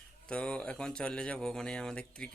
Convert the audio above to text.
তো এখন চলে যাব মানে আমাদের ক্রিকেট।